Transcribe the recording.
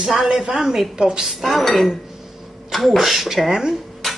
Zalewamy powstałym tłuszczem.